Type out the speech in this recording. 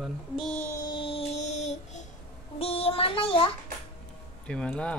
Di mana ya? Di mana?